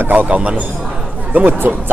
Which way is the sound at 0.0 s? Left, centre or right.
Right.